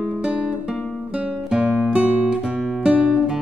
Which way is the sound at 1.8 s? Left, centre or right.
Right.